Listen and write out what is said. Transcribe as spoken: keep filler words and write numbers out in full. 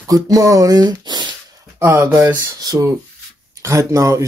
Good morning. Ah, guys, so right now.